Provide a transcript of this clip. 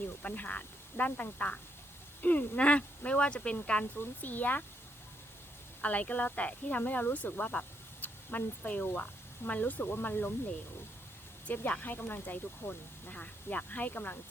อยู่ปัญหาด้านต่างๆ นะ ไม่ว่าจะเป็นการสูญเสีย อะไรก็แล้วแต่ที่ทำให้เรารู้สึกว่าแบบ มัน fail อ่ะ มันรู้สึกว่ามันล้มเหลว เจี๊ยบอยากให้กำลังใจทุกคนนะคะ อยากให้กำลัง